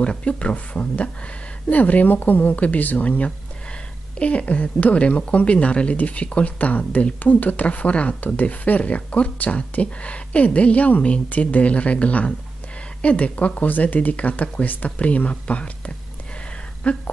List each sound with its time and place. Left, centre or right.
0.0 s speech: centre